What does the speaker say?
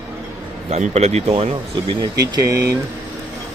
Dami pala dito ano, souvenir keychain.